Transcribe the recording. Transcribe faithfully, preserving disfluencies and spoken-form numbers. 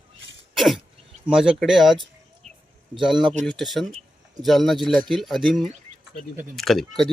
माझ्याकडे आज Jalna police station, Jalna जिल्ह्यातील आदिम कधी. कदीम.